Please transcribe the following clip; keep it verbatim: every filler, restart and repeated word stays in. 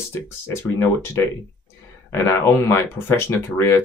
As we know it today. And I owe my professional career.